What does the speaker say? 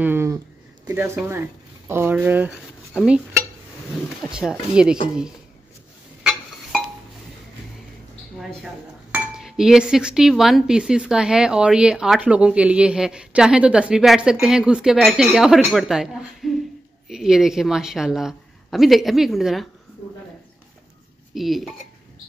कितना सोहना है। और अम्मी, अच्छा, ये देखिए जी। माशाल्लाह। ये 61 पीसेस का है और ये 8 लोगों के लिए है। चाहे तो 10 भी बैठ सकते हैं, घुस के बैठे हैं, क्या फ़र्क पड़ता है। ये देखिए माशाल्लाह। अभी देख, अभी एक मिनट ज़रा। ये।